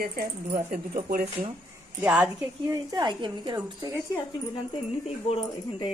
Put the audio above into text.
দু হাতে দুটো পড়েছিল। যে আজকে কি হয়েছে, আজকে এমনি করে উঠতে গেছি, আর চুড়িদান তো এমনিতেই বড়, এখানটায়।